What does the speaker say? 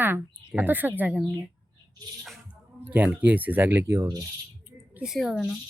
এত শখ জাগে না। কেন, কি হয়েছে? জাগলে কি হবে? কিছুই হবে না।